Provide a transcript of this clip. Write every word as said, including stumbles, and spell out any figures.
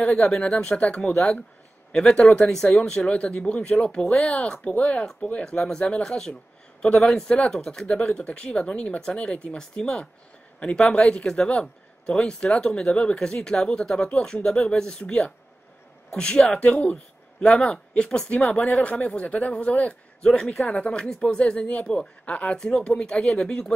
רגע הבן אדם שתה כמו דג, הבאת לו את הניסיון שלו, את הדיבורים שלו, פורח, פורח, פורח. למה? זה המלאכה שלו. אותו דבר אינסטלטור, תתחיל לדבר איתו, תקשיב אדוני, עם הצנרת, עם הסתימה. אני פעם ראיתי כזה דבר, אתה רואה אינסטלטור מדבר בכזה התלהבות, אתה בטוח שהוא מדבר באיזה סוגיה. קושייה, תירוץ. למה? יש פה סתימה, בוא אני אראה לך מאיפה זה, אתה יודע מאיפה זה הולך? זה הולך מכאן, אתה מכניס פה זה, זה נהיה פה, הצינור פה מתעגל, ובדיוק.